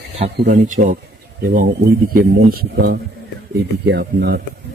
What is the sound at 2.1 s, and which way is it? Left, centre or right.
Speech, right.